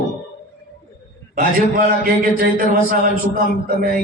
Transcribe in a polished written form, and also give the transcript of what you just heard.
ભાજપ વાળા કહે કે ચૈતર વસાવા શું કામ તમે?